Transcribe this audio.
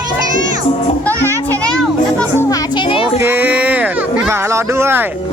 ต้นน้ำ Channel แล้วก็ภูผา Channel โอเค พี่ผารอด้วย